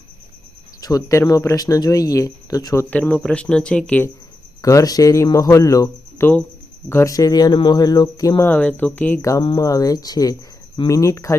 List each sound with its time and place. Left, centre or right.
0.8 s speech: left
2.9 s speech: centre
4.6 s speech: left
6.1 s speech: left
7.0 s speech: left
8.4 s speech: left
9.6 s speech: left